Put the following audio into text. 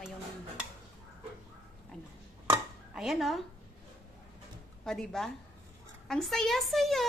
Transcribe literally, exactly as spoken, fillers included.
Yung ano. Ayan oh. O, diba? Ang saya-saya.